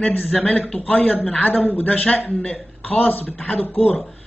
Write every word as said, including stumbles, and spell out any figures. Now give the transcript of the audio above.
نادي الزمالك تقيد من عدمه، وده شأن خاص باتحاد الكورة.